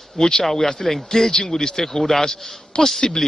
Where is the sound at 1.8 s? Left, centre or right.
Centre.